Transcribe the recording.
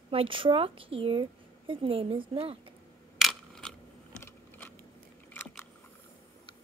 My truck here, his name is Mac.